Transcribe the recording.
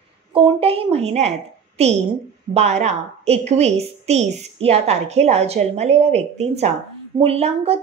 कोणत्याही महिन्यात 3, 12, 21, 30 या तारखेला जन्मलेल्या व्यक्तींचा मूलांक.